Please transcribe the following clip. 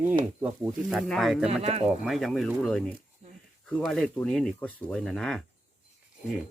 นี่ตัวปู่ที่ตัดไปแต่มันจะออกไหมยังไม่รู้เลยนี่ คือว่าเลขตัวนี้นี่ก็สวยนะนะ นี่